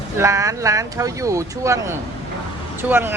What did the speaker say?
ร้านเขาอยู่ช่วง